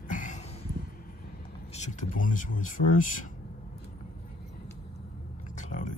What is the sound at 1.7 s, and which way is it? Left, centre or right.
Speech, left.